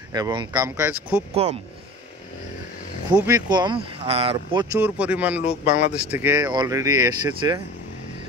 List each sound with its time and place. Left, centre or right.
0.1 s speech: centre
1.3 s speech: right
3.3 s speech: centre
4.7 s speech: centre
5.4 s speech: left
5.9 s speech: centre